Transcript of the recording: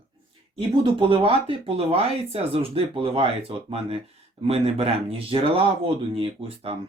І буду поливати, поливається, завжди поливається. От ми не беремо ні з джерела воду, ні якусь там.